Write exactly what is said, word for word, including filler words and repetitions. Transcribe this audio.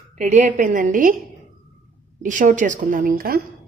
Ready అయిపోయిందండి. Dish out చేసుకుందాం ఇంకా.